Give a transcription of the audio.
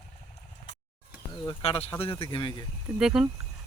কাটার সাথে সাথে ঘেমে গিয়ে। তো দেখুন।